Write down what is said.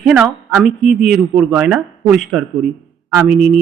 দেখে নাও আমি কি দিয়ে রূপোর গয়না পরিষ্কার করি। আমি নিয়ে।